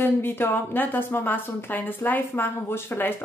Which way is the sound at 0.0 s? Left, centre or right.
Left.